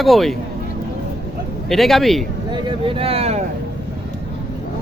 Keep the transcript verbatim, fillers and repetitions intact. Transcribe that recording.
কই? এটাই গাবি?